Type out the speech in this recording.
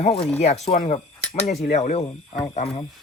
เฮาก็สิแยกส่วนครับ มันยังสิแล้วเร็วครับเอาตามครับ